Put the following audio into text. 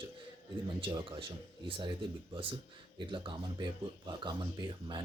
ఇది మంచి అవకాశం. ఈసారి అయితే బిగ్ బాస్ ఇట్లా common pay man.